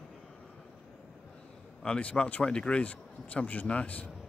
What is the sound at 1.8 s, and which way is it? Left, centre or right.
Speech, left.